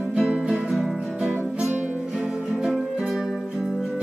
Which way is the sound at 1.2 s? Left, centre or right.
Right.